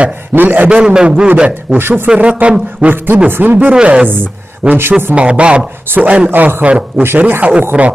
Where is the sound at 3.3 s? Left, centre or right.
Right.